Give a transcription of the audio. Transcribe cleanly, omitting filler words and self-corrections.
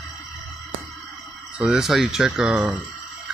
So this is how you check a